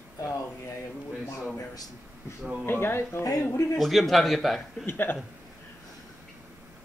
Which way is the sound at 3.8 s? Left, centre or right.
Centre.